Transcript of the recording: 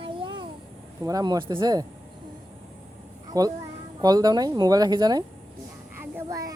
তোমার আম্মু আসতেছে? কল কল দাও নাই, মোবাইল রাখি জানাই।